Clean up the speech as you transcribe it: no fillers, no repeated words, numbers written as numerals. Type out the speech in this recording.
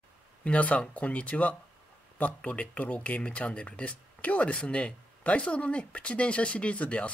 皆さんこんにちは。バットレトロゲームチャンネルです。今日はですね、ダイソーのね、プチ電車シリーズで遊